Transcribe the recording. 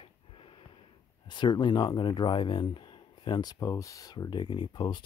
Certainly not going to drive in fence posts or dig any post